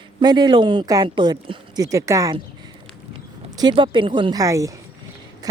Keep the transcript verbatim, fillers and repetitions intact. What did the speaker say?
ไม่ได้ลงการเปิดกิจการ คิดว่าเป็นคนไทย